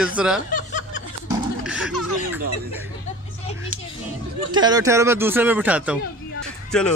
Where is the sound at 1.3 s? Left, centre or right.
Centre.